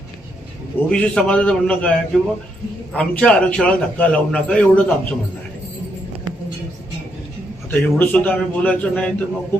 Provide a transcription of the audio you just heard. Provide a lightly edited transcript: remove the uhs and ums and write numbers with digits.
OBC समाजाचं म्हणणं काय आहे की बाबा, आमच्या आरक्षणाला धक्का लावू नका, एवढंच आमचं म्हणणं आहे. आता एवढं सुद्धा आम्ही बोलायचं नाही तर मग खूप.